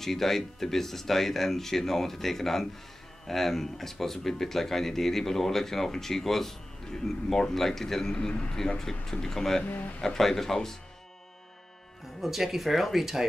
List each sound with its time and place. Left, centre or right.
0.0 s speech: centre
9.7 s speech: left
9.9 s speech: centre
12.2 s speech: centre